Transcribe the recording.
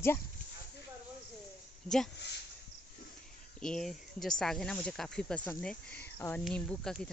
जा जा। ये जो साग है ना मुझे काफ़ी पसंद है। और नींबू का कितना।